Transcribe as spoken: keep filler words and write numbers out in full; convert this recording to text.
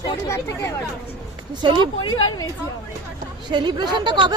পরিবার থেকে। সেলিব্রেশনটা কবে?